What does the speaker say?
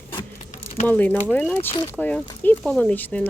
Малиновою начинкою і полуничною.